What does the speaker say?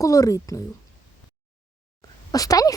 колоритною. Остання.